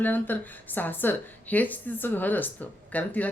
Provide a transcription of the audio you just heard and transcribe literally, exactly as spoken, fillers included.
नंतर सासर हेच तिचं घर असतं, कारण तिला.